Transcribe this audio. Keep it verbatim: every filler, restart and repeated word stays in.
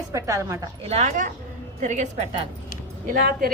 పెట్టాలన్నమాట. ఇలాగా తిరిగేసి పెట్టాలి. ఇలా తిరిగి.